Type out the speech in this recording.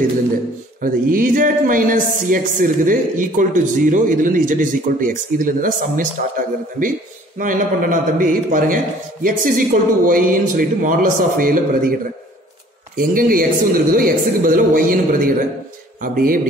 இதுலேருந்து அல்லது Z minus X இருக்குது equal to 0. இதுலேருந்து z is equal to x. இதுலேருந்து தான் சம்மே ஸ்டார்ட் ஆகுது தம்பி. நான் என்ன பண்ணுறேன்னா தம்பி பாருங்க, X is equal to ஒய்ன்னு சொல்லிட்டு மாடலஸ் ஆஃப் ஏல பிரதிக்கிடுறேன். எங்கெங்க எக்ஸ் வந்துருக்குதோ எக்ஸுக்கு பதிலாக ஒய்ன்னு பிரதிக்கிடுறேன். அப்படியே இப்படி.